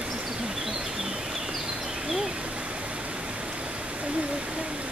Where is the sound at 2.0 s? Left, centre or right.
Right.